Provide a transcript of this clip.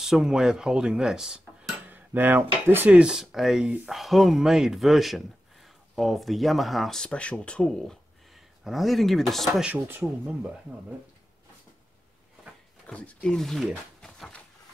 Some way of holding this. Now, this is a homemade version of the Yamaha special tool, and I'll even give you the special tool number. Hang on a minute, because it's in here.